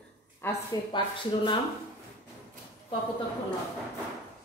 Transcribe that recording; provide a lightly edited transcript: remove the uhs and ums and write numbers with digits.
আজকে পাঠ শিরোনাম কপোতাক্ষ নদ।